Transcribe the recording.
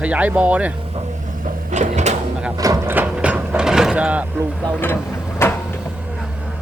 ขยายบ่อเนี่ย นี่นะครับ จะปลูกดาวเรือง